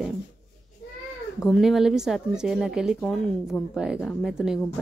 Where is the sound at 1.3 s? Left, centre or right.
Centre.